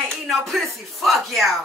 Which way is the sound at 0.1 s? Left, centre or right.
Centre.